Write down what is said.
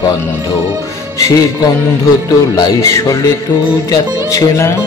গন্ধ, সে গন্ধ তো লাইসলে তো যাচ্ছে না।